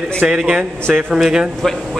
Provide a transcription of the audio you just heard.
Say it again. Say it for me again.